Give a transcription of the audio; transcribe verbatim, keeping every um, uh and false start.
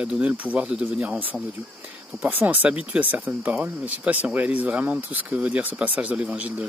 A donné le pouvoir de devenir enfant de Dieu. Donc parfois on s'habitue à certaines paroles, mais je ne sais pas si on réalise vraiment tout ce que veut dire ce passage de l'évangile de